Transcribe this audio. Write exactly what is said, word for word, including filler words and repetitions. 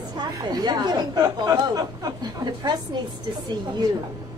Happened. You're giving people hope. The press needs to see you.